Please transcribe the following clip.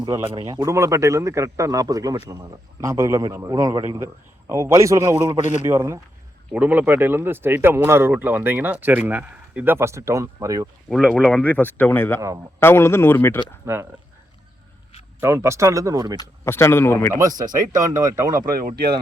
வரலாங்கிறீங்க? உடுமலைப்பேட்டையிலேருந்து கரெக்டாக 40 கிலோமீட்டர் நம்ம தான். 40 கிலோமீட்டர் உடுமலைப்பேட்டையிலேருந்து. வழி சொல்லுங்க, உடுமலைப்பேட்டையிலேருந்து எப்படி வரதுன்னு. உடுமலைப்பேட்டையிலேருந்து ஸ்ட்ரைட்டாக மூணாறு ரோட்டில் வந்தீங்கன்னா சரிங்கண்ணா. இதுதான் ஃபர்ஸ்ட் டவுன் மறையூர். உள்ள வந்து ஃபர்ஸ்ட் டவுன் இதுதான். ஆமாம். டவுன்லேருந்து 100 metre. Down bus ஸ்டாண்ட்லேருந்து 100 மீட்டர். பஸ் ஸ்டாண்ட்லேருந்து 100 மீட்டர். நம்ம side down, down அப்புறம் ஒட்டியாக தான்.